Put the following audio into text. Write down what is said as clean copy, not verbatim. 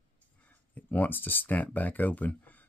It wants to snap back open.